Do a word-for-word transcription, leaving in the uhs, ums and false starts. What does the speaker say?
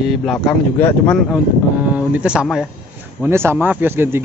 Belakang juga, cuman uh, unitnya sama ya. Unitnya sama, Vios Gen tiga.